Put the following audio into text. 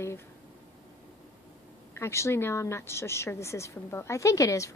Actually, no, I'm not so sure this is from both. I think it is from.